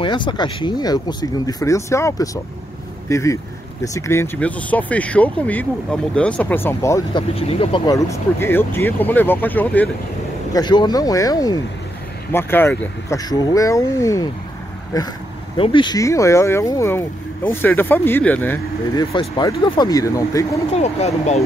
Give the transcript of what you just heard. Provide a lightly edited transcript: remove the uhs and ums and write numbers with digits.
Essa caixinha eu consegui um diferencial, pessoal. Teve esse cliente mesmo só fechou comigo a mudança para São Paulo, de Itapetininga para Guarulhos, porque eu tinha como levar o cachorro dele. O cachorro não é uma carga, o cachorro é um bichinho, é um ser da família, né? Ele faz parte da família, não tem como colocar num baú.